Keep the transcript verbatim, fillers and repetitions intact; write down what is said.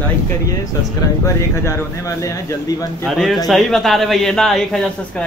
Like करिए, subscriber एक हजार होने वाले हैं, जल्दी वन के। अरे सही बता रहे भैया ना, एक हजार सब्सक्राइबर।